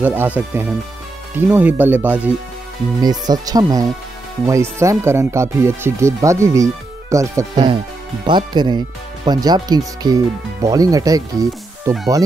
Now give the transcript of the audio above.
आ सकते हैं। तीनों ही बल्लेबाजी में सक्षम हैं। वहीं सैम करन काफ़ी अच्छी गेंदबाजी भी कर सकते हैं। बात करें पंजाब किंग्स के बॉलिंग अटैक की, तो बॉलिंग।